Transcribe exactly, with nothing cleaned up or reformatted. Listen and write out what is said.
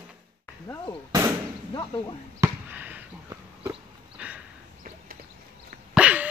No, not the one.